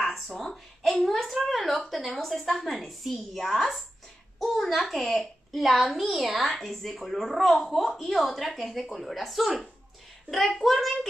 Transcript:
Caso, en nuestro reloj tenemos estas manecillas, una que la mía es de color rojo y otra que es de color azul. Recuerden que